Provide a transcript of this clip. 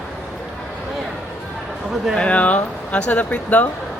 Over there. Ano? Asa dapit daw?